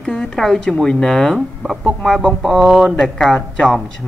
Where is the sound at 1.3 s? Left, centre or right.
Centre.